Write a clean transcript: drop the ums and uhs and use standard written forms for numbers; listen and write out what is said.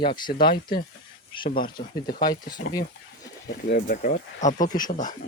Як сідайте, ще bardzo, віддихайте собі. А поки що так.